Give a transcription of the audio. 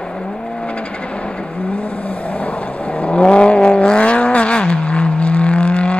(no speech)